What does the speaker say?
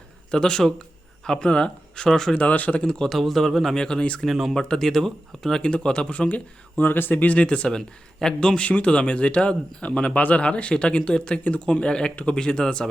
তা দর্শক, আপনারা সরাসরি দাদার সাথে কিন্তু কথা বলতে পারবেন। আমি এখন স্ক্রিনে নম্বরটা দিয়ে দেবো, আপনারা কিন্তু কথা প্রসঙ্গে ওনার কাছ থেকে বীজ নিতে চাবেন একদম সীমিত দামে, যেটা মানে বাজার হারে সেটা কিন্তু এর থেকে কিন্তু কম, এক টাকা বেশি দাদা চাবেন।